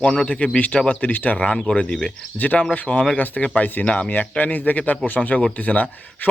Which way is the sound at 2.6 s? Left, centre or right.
Left.